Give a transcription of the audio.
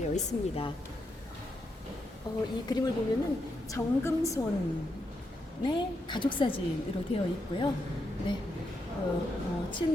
되어 있습니다. 이 그림을 보면은 정금손의 가족 사진으로 되어 있고요. 네, 친.